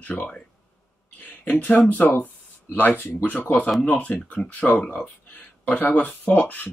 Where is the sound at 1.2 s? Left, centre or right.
Left.